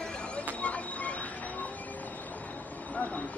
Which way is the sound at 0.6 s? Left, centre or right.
Left.